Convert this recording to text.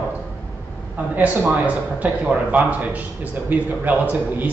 And SMI has a particular advantage, is that we've got relatively